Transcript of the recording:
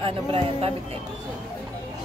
Ano, Brian, tabi.